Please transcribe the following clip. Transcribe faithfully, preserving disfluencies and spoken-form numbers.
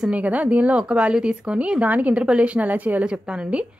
ఉన్నాయి కదా, దీనిలో ఒక వాల్యూ తీసుకొని దానికి ఇంటర్పోలేషన్ ఎలా చేయాలో చెప్తానండి.